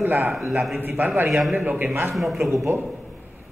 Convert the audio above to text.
La principal variable, lo que más nos preocupó,